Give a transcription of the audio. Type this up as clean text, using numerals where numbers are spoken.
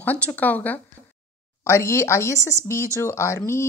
पहुंच चुका होगा। और ये ISSB जो आर्मी